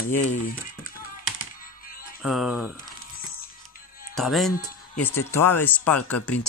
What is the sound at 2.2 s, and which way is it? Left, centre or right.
Speech, centre.